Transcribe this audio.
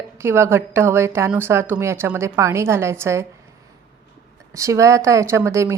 किंवा घट्ट हवं आहे त्यानुसार तुम्ही याच्यामध्ये पाणी घालायचं आहे. शिवाय आता याच्यामध्ये मी